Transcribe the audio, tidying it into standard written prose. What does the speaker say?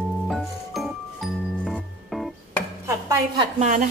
ผัดไปผัดมานะคะ